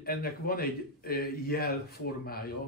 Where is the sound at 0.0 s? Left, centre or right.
Left.